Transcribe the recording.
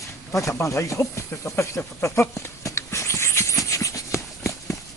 Taca a banda aí.